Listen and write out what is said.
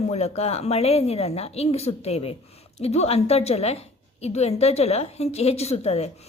ಮೂಲಕ ಮಳೆಯ ನೀರನ್ನು ಇಂಗಿಸುತ್ತೇವೆ. ಇದು ಅಂತರ್ಜಲ ಹೆಚ್ಚಿಸುತ್ತದೆ.